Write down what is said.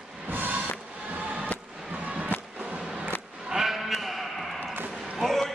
And now, for